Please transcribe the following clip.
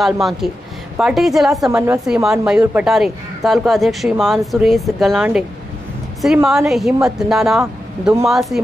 मांग की। पार्टी के जिला समन्वयक श्रीमान मयूर पटारे, तालुका अध्यक्ष श्रीमान सुरेश गलांडे, श्रीमान हिम्मत नाना दुम्मा,